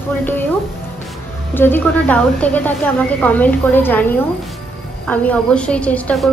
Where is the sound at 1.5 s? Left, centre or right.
Centre.